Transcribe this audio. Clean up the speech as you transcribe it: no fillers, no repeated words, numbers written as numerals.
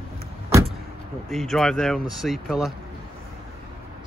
Little eDrive there on the C pillar.